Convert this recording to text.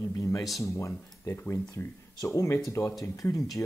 Mason one that went through. So all metadata, including